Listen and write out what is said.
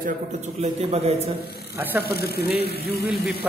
कुठं चुकलंय ते बघायचं. अशा पद्धतीने you will be.